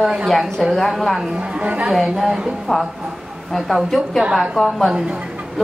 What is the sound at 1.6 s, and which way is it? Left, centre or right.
Speech, right.